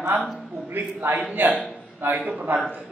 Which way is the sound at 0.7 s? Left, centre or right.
Right.